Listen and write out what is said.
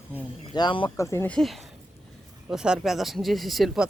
జామ మొక్కలు తినేసి ఒకసారి ప్రదర్శన చేసి వెళ్ళిపోతాం.